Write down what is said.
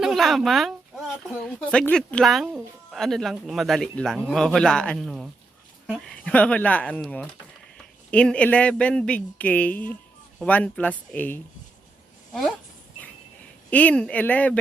Tanong lamang. Ano tanong mo? Saglit lang. Ano lang, madali lang. Mahulaan mo. Mahulaan mo. In 11 big K, 1 plus A. Ano? In 11.